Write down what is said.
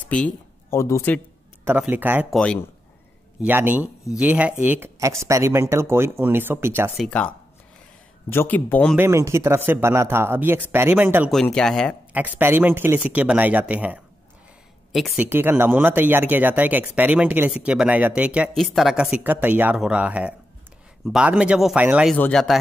XP और दूसरी तरफ लिखा है कॉइन, यानी ये है एक एक्सपेरिमेंटल कॉइन 1985 का, जो कि बॉम्बे मिंट की तरफ से बना था। अब ये एक्सपेरिमेंटल कॉइन क्या है? एक्सपेरिमेंट के लिए सिक्के बनाए जाते हैं। एक सिक्के का नमूना तैयार किया जाता है, एक एक्सपेरिमेंट के लिए सिक्के बनाए जाते हैं। क्या इस तरह का सिक्का तैयार हो रहा है। बाद में जब वो फाइनलाइज हो जाता है।